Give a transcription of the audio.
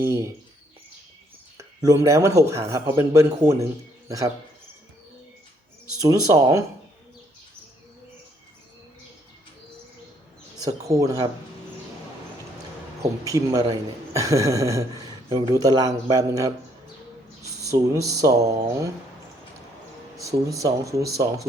รวมแล้วมัน6หางครับเพราะเป็นเบิ้ลคู่หนึ่งนะครับ 02 สักครู่นะครับ ผมพิมพ์อะไรเนี่ย เดี๋ยวดูตารางแบบนึงครับ 02 02 02